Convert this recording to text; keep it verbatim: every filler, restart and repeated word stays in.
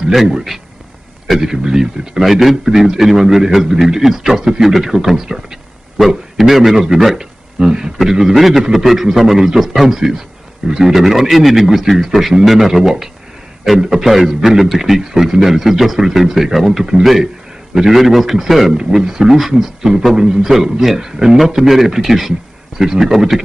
Language, as if he believed it. And I don't believe that anyone really has believed it. It's just a theoretical construct. Well, he may or may not have been right. Mm. But it was a very different approach from someone who just pounces, if you see what I mean, on any linguistic expression, no matter what, and applies brilliant techniques for its analysis just for its own sake. I want to convey that he really was concerned with the solutions to the problems themselves, Yes. and not the mere application, so to speak, of a technique.